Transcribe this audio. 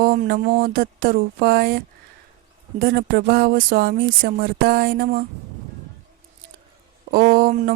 ओम नमो दत्तरूपाय धनप्रभाव स्वामी समर्थाय नमः. ओम.